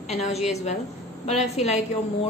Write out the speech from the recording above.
energy as well. But I feel like you're more